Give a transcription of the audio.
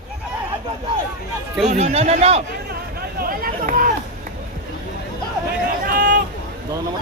Kelvin.